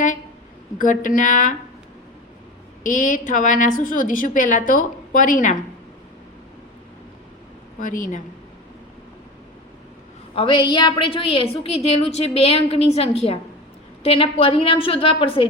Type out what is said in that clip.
ઘટના એ થવાના શું શોધીશું? પહેલાં તો પરિણામ. પરિણામ. હવે અહીંયા આપણે જોઈએ, શું કીધેલું છે? બે અંકની સંખ્યા, તો એના પરિણામ શોધવા પડશે.